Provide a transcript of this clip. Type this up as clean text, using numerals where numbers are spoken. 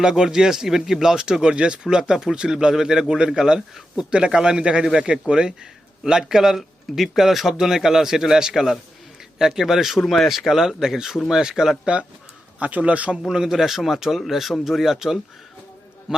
Gorgeous, even কি ব্লাউজটাও gorgeous, ফুল হাতা ফুল seal blouse হবে। এটা গোল্ডেন কালার। প্রত্যেকটা কালার আমি দেখাই দেবো এক এক করে। Light colour, deep colour, সব ধরনের কালার। সেটা হলো অ্যাশ কালার, একেবারে সুরমা অ্যাশ কালার। দেখেন সুরমা অ্যাশ কালারটা, আঁচলটা সম্পূর্ণ কিন্তু রেশম আঁচল, রেশম জরি আঁচল।